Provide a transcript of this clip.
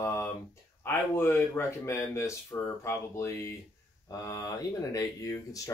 I would recommend this for probably even an 8U.